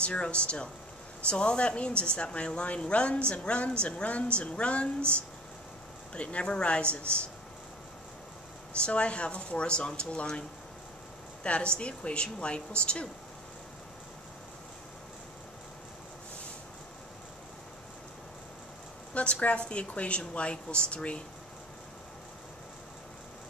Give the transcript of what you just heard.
0 still. So all that means is that my line runs and runs and runs and runs, but it never rises. So I have a horizontal line. That is the equation y equals 2. Let's graph the equation y equals 3.